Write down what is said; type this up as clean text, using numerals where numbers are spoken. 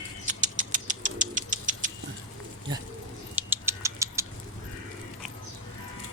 Gel.